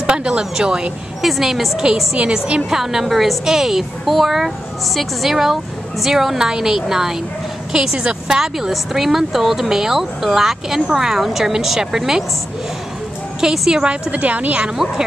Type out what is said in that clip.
Bundle of joy. His name is Casey and his impound number is A4600989. Casey's a fabulous 3-month-old male, black and brown German Shepherd mix. Casey arrived to the Downey Animal Care